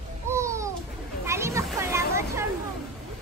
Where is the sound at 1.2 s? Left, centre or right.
Centre.